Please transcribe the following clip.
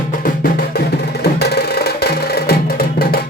(no speech)